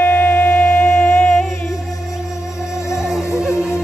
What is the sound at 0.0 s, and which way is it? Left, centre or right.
Music, left.